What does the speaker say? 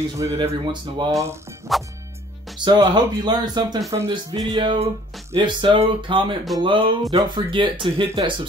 With it every once in a while. So I hope you learned something from this video. If so, comment below. Don't forget to hit that